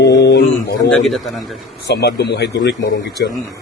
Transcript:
Maron. Sanda gid tanan, sir. Samad do mga hydraulic, maron gid, sir.